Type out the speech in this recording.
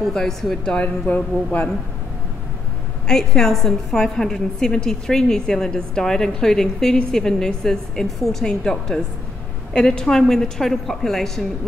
All those who had died in World War I. 8,573 New Zealanders died, including 37 nurses and 14 doctors, at a time when the total population